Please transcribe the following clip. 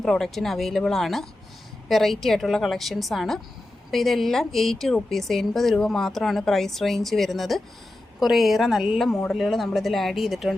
പ്രോഡക്റ്റിന് available ആണ്. Variety ആയിട്ടുള്ള collections ആണ്. അപ്പോൾ ഇതെല്ലാം 80 റുപ്പീസ്, 80 രൂപ മാത്രമാണ് പ്രൈസ് റേഞ്ച് വരുന്നത്. കുറേയേറെ നല്ല മോഡലുകൾ നമ്മളിതിൽ ആഡ് ചെയ്തിട്ടുണ്ട്.